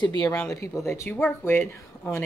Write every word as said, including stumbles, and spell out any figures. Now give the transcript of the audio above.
To be around the people that you work with on.